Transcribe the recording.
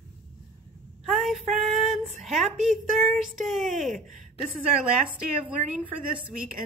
Hi friends, happy Thursday! This is our last day of learning for this week, and